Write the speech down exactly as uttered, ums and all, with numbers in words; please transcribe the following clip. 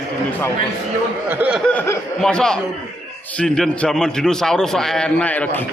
Dinosaurus. Masa sinden zaman dinosaurus kok enak lagi.